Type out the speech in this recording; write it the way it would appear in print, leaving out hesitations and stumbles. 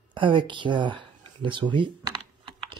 Avec la souris.